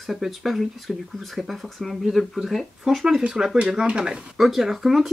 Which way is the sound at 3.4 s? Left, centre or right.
Centre.